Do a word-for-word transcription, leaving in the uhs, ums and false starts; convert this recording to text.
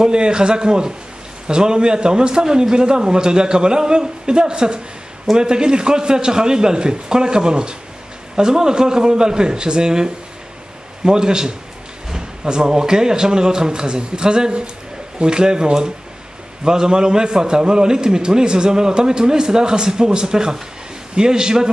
חזק מאוד. אז אמר לו, מי אתה? הוא אומר, סתם, אני בן אדם. הוא אומר, אתה יודע קבלה? הוא אומר, יודע קצת. הוא אומר, תגיד לי את כל תפילת שחרית בעל פה, כל הכוונות. אז הוא אמר לו את כל הכוונות בעל פה, שזה מאוד קשה. אז אמר, אוקיי, עכשיו אני רואה אותך מתחזן. התחזן. הוא התלהב מאוד. ואז הוא אמר לו, מאיפה אתה? הוא אומר לו, עליתי מתוניס, וזה אומר לו, אתה מתוניס, תדע לך סיפור, הוא אספר לך. יש ישיבת